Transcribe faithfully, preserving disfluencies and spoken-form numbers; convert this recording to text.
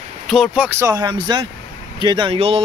Torpaq sahəmizə gedən yol.